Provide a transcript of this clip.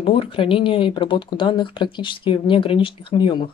Сбор, хранение и обработку данных практически в неограниченных объемах.